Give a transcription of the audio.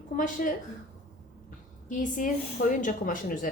Kumaşı giysiyi koyunca kumaşın üzerine.